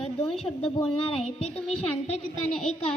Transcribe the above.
दोन शब्द बोलणार आहे, ते तुम्ही शांतचित्ताने ऐका.